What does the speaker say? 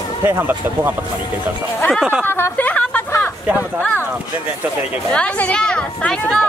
低反発か高反発までいけるからさ。低反発派。低反発派。全然調整できるから。よっしゃ、最高。